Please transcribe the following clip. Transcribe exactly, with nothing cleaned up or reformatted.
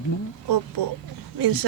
Opo. Minsan.